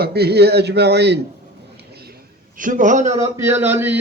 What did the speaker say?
Sahbihi ecmaîn. Sübhane Rabbiyel.